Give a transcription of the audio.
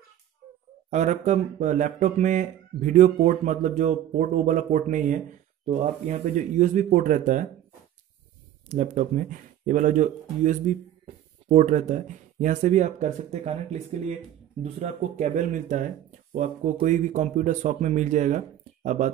अगर आपका लैपटॉप में वीडियो पोर्ट मतलब जो पोर्ट वो वाला पोर्ट नहीं है तो आप यहाँ पे जो USB port रहता है लैपटॉप में, ये वाला जो USB port रहता है यहाँ से भी आप कर सकते हैं कनेक्ट। इसके लिए दूसरा आपको केबल मिलता है, वो आपको कोई भी कंप्यूटर शॉप में मिल जाएगा। आप।